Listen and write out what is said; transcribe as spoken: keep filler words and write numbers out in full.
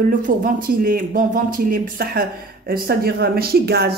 Le four ventilé, bon ventilé بصح c'est-à-dire ماشي غاز.